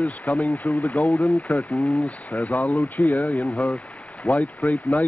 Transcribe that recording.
Coming through the golden curtains as our Lucia in her white crepe night.